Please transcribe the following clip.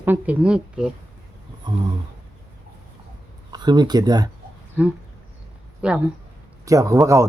มันสิมีเจ็ด คือมีเจ็ดเนี่ย แก้ว แก้วคือว่าเก้า